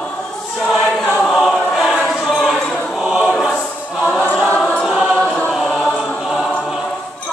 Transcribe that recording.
Strike the harp and join the chorus. La la la la la la la la.